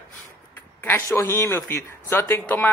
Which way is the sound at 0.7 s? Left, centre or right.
Left.